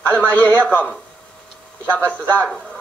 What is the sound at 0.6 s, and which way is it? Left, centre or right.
Speech, left.